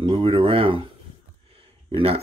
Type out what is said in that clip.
Move it around. You're not